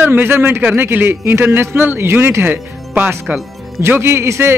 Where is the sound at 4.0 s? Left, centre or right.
Right.